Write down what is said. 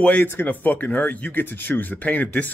Way it's gonna fucking hurt, you get to choose. The pain of